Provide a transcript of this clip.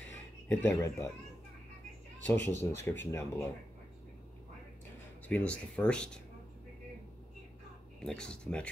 Hit that red button. Socials in the description down below. Spina's the first. Next is the Metro.